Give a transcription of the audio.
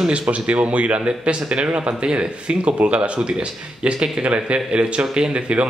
Un dispositivo muy grande pese a tener una pantalla de 5 pulgadas útiles, y es que hay que agradecer el hecho que hayan decidido